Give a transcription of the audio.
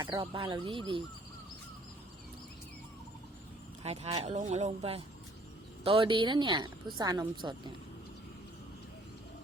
รอบบ้านเราดีดี ถ่ายเอาลงเอาลงไป โตดีนะเนี่ยพุทรานมสดเนี่ย